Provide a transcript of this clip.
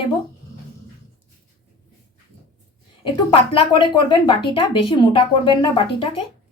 নেব। একটু পাতলা করে করবেন বাটিটা, বেশি মোটা করবেন না বাটিটাকে।